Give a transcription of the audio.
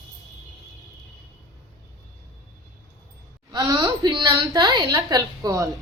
మనం పిండి అంతా ఇలా కలుపుకోవాలి.